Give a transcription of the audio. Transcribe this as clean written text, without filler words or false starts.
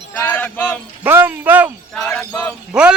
Tarak bomb. Bomb bomb. Tarak bomb. Bhole.